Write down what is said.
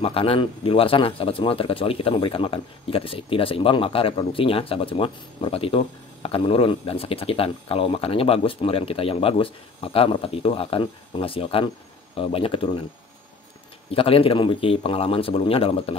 Makanan di luar sana, sahabat semua, terkecuali kita memberikan makan. Jika tidak seimbang, maka reproduksinya, sahabat semua, merpati itu akan menurun dan sakit-sakitan. Kalau makanannya bagus, pemberian kita yang bagus, maka merpati itu akan menghasilkan banyak keturunan. Jika kalian tidak memiliki pengalaman sebelumnya dalam beternak